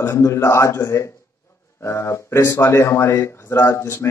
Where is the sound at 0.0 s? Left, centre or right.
Left.